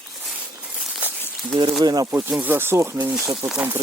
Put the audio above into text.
Деревина потім засохне, він ще потім.